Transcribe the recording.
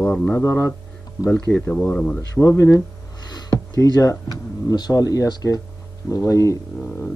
ندارد، بلکه اعتبار مدرس. شما ببینید که اینجا مثال ای است که وی.